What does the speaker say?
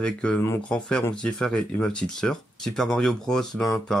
Avec mon grand frère, mon petit frère et ma petite sœur. Super Mario Bros, ben,